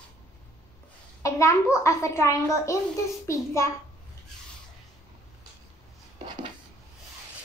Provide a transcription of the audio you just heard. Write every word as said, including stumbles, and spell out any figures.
Example of a triangle is this pizza.